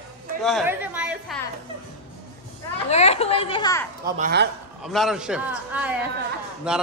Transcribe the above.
Go ahead. Where's Maya's hat? Where's your hat? Oh, my hat? I'm not on shift. Yeah, not.